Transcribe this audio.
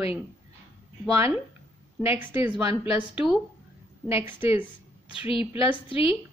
1, next is 1 plus 2, next is 3 plus 3.